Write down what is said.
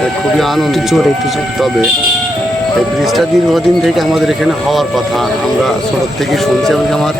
খুবই আনন্দিত। তবে এই ব্রিজটা দীর্ঘদিন থেকে আমাদের এখানে হওয়ার কথা আমরা ছোট থেকে শুনছি এবং আমার।